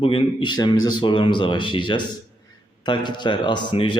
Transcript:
Bugün işlemimize sorularımıza başlayacağız. Taklitler Aslını Yüce.